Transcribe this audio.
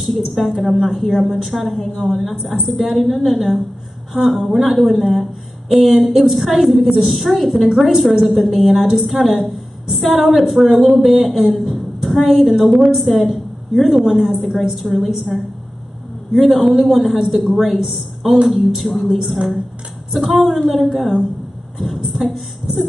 She gets back and I'm not here, I'm going to try to hang on. And I said, Daddy, no, no, no. Uh-uh, we're not doing that. And it was crazy because a strength and a grace rose up in me, and I just kind of sat on it for a little bit and prayed, and the Lord said, you're the one that has the grace to release her. You're the only one that has the grace on you to release her. So call her and let her go. And I was like, this is